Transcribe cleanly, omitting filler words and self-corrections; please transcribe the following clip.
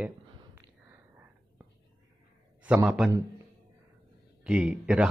समापन की राह।